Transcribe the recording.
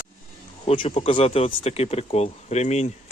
Хочу показати ось такий прикол. Ремінь.